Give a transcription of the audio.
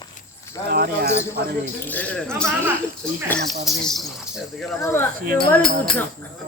ஆர்யா பரதேசி, ஈசான பரதேசி. ஆமா, வலு.